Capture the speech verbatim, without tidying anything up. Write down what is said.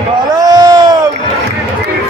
Balón.